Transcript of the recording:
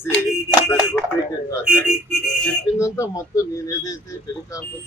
దాన్ని వక్రీకరించి రాశారు. చెప్పిందంతా మొత్తం నేను ఏదైతే టెలికాన్ఫరెన్స్.